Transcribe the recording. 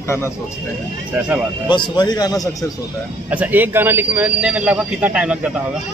गाना सोचते हैं। अच्छा, ऐसा बात है। बस वही गाना सक्सेस होता है। अच्छा, एक गाना लिखने में लगभग कितना टाइम लग जाता होगा?